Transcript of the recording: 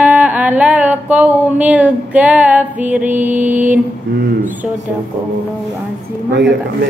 'Alal qaumil kafirin. Shadaqallahul azim. Mari Kak.